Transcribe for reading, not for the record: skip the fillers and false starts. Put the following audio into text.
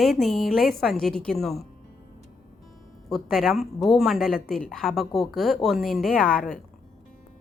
നീളെ സഞ്ചരിക്കുന്നു? ഉത്തരം: ഭൂമണ്ഡലത്തിൽ. ഹബക്കൂക്ക് 1-6.